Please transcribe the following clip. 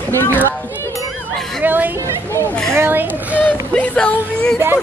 Really? Really? Please help me.